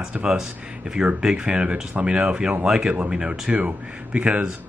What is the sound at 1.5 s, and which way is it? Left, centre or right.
Speech, right.